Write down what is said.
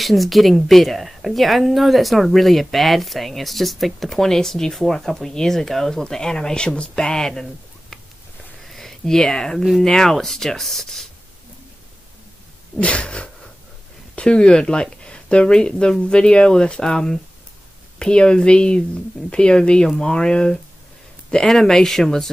Getting better. Yeah, I know that's not really a bad thing. It's just like the point of SMG4 a couple of years ago is what the animation was bad, and yeah, now it's just too good. Like the video with POV or Mario, the animation was